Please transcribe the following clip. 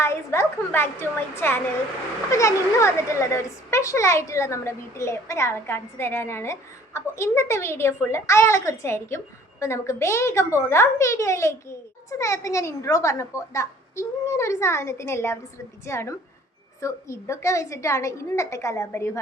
Guys, welcome back to my channel. അപ്പോൾ ഞാൻ ഇന്ന് വന്നിട്ടുള്ളത് ഒരു സ്പെഷ്യൽ ആയിട്ടുള്ള നമ്മുടെ വീട്ടിലെ ഒരാളെ കാണിച്ചു തരാനാണ്. അപ്പോൾ ഇന്നത്തെ വീഡിയോ ഫുള്ള് അയാളെ കുറിച്ചായിരിക്കും. അപ്പോൾ നമുക്ക് വേഗം പോകാം വീഡിയോയിലേക്ക്. കുറച്ച് നേരത്തെ ഞാൻ ഇൻട്രോ പറഞ്ഞപ്പോൾ ദാ ഇങ്ങനെ ഒരു സാധനത്തിന് എല്ലാവരും ശ്രദ്ധിച്ചു കാണും. സോ ഇതൊക്കെ വെച്ചിട്ടാണ് ഇന്നത്തെ കലാപരിപാടി.